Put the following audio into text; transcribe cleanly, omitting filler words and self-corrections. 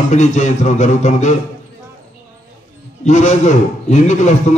పంపిణీ చేయించడం జరుగుతున్నది. ఈరోజు ఎన్నికలు వస్తున్న.